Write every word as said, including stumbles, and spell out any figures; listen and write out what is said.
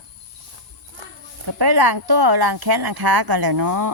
ก็ไปล้างตัวล้างแขนล้างขาก่อนแหล้วเนาะ